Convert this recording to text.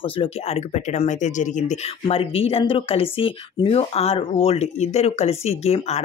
హౌస్లోకి అడుగు పెట్టడం అయితే జరిగింది. మరి వీరందరూ కలిసి new are old ఇద్దరు కలిసి గేమ్.